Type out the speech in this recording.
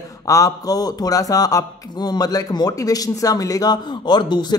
आपको थोड़ा सा आपको मतलब एक मोटिवेशन सा मिलेगा और दूसरे।